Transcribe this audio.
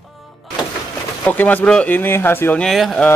Oke Mas Bro, ini hasilnya ya.